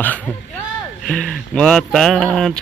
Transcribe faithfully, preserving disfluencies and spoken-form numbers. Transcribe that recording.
Mà ta.